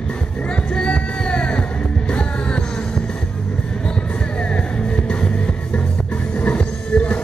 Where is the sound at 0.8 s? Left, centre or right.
Left.